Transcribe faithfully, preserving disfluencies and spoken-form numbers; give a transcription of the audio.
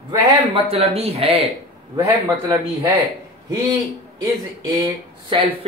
वह मतलबी है, वह मतलबी है। He is a selfish.